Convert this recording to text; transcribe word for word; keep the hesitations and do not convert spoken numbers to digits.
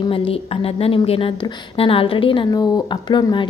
ಟೈಮಲ್ಲಿ ಅನ್ನೋದನ್ನ ನಿಮ್ಗೇನಾದರೂ ನಾನು ಆಲ್ರೆಡಿ ನಾನು ಅಪ್ಲೋಡ್ ಮಾಡಿ.